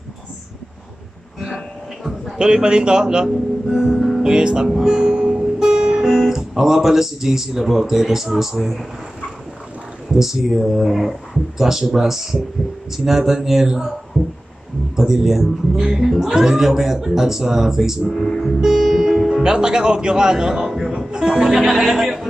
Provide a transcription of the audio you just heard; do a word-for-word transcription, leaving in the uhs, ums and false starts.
Tuloy pa din to, no? Okay, stop. Ako nga pala si J C Laborte, ito si Jose. Ito si uh, Casio Bass. Si Nathaniel Padilla. Pwede niyo kami add sa Facebook. Pero taga Kogyo ka, no?